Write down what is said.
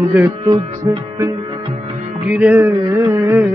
तुझ पे गिरे।